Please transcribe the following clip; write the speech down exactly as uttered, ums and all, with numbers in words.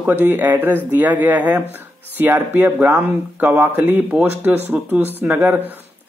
का जो ये एड्रेस दिया गया है, सीआरपीएफ ग्राम कवाखली, पोस्ट श्रुतुस नगर।